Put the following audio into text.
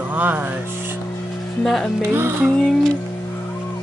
Gosh. Isn't that amazing?